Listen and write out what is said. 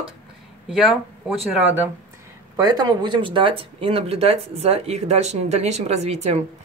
Я очень рада. Поэтому будем ждать и наблюдать за их дальнейшим развитием.